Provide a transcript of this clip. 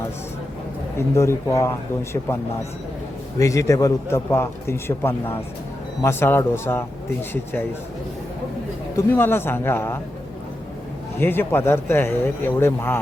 इंदोरी poha 250, vegetable uttappa 350, masala dosa 340. तुम्ही मला सांगा, हे जे पदार्थ आहेत एवढे महाग.